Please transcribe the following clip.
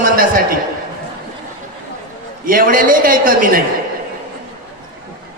संबंधासाठी एवढ्याले काही कमी नाही.